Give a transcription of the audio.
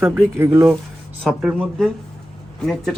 Fabric, এগুলো সফটের মধ্যে। নেক্সট।